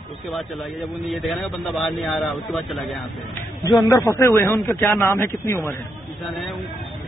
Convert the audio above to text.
उसके बाद चला गया। जब उन्हें ये देखा ना बंदा बाहर नहीं आ रहा, उसके बाद चला गया यहाँ से। जो अंदर फंसे हुए हैं उनका क्या नाम है, कितनी उम्र है? किसान है।